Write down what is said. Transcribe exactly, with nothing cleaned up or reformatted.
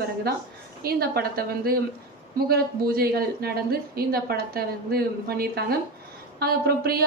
பிறகுதான் இந்த படத்தை வந்து முகூர்த்த பூஜைகள் நடந்து இந்த படத்தை வந்து பண்ணியிருக்காங்க. அதுக்கப்புறம் பிரியா.